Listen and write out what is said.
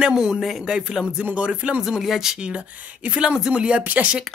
Muṋe nga ipfi ḽa Mudzimu, ngauri ipfi ḽa Mudzimu ḽi a tshila, ipfi ḽa Mudzimu ḽi a pwyashekanya.